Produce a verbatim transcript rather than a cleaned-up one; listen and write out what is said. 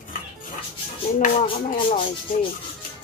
ไม่นัวก็ไม่อร่อยสิ